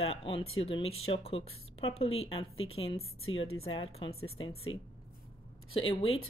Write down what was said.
Until the mixture cooks properly and thickens to your desired consistency. So a way to